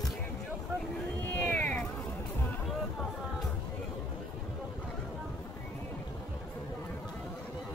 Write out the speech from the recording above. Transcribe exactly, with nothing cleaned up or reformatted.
Come here.